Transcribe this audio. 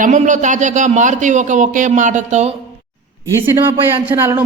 క్రమంలో తాజాగా మారుతి ఒకే మాటతో ఈ సినిమాపై అంచనాలను